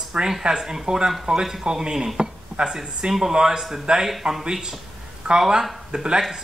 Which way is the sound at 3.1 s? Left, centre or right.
Centre.